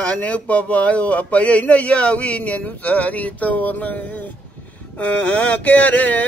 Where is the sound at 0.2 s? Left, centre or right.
Left.